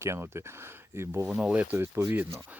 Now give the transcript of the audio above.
кинути, бо воно лито відповідно.